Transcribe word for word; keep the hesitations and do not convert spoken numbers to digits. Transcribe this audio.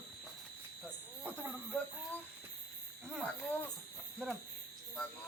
পাগল। দাঁড়ান।